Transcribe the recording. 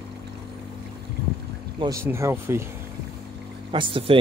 Nice and healthy. That's the thing.